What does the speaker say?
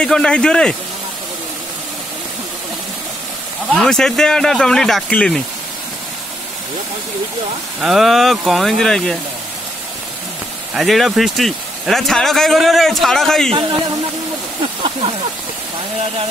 କଣଟା ହେଇଥିବ ରେ? ମୁଁ ସେଇଥିପାଇଁ ତମେ ଟିକେ ଡାକିଲିନି। ଆଉ କଣ ହେଇଛି ଆଜ୍ଞା? ଆଜି ଏଇଟା ଫିଷ୍ଟି, ଏଟା ଛାଡ଼ ଖାଇ କରିବ ରେ, ଛାଡ଼ ଖାଇ।